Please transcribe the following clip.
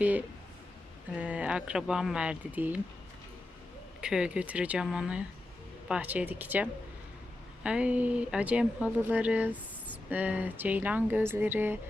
Bir akrabam verdi diyeyim. Köye götüreceğim onu. Bahçeye dikeceğim. Ay, acem halıları, ceylan gözleri.